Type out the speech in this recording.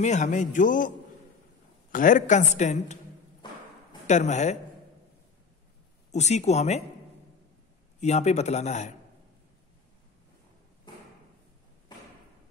में हमें जो गैर कांस्टेंट टर्म है उसी को हमें यहां पे बतलाना है।